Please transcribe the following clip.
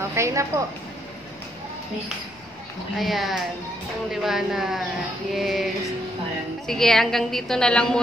Okay na po. Ayan. Ang liwanag. Yes. Sige, hanggang dito na lang muna.